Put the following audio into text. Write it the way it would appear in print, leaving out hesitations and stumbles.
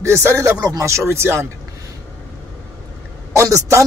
Be a certain level of maturity and understanding.